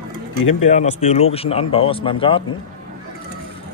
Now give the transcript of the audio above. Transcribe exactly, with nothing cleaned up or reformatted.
Die Himbeeren aus biologischem Anbau aus meinem Garten.